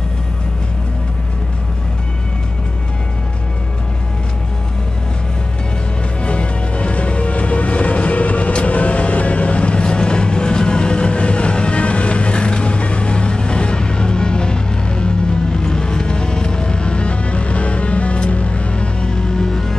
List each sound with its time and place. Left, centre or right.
6.2 s music: left
8.5 s vehicle: left
9.8 s music: left